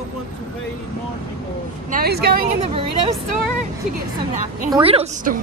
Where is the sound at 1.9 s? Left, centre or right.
Right.